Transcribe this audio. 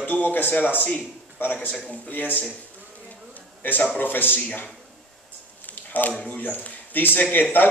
Tuvo que ser así para que se cumpliese esa profecía. Aleluya. Dice que tal